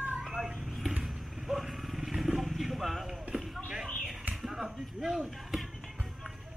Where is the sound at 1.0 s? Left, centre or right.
Centre.